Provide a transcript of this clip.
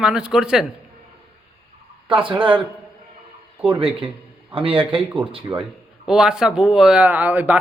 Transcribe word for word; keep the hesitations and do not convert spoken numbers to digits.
মানুষ করছেন? তাছাড়া আর করবে কে? আমি একাই করছি ভাই। ও আচ্ছা, বউ আ, ওই।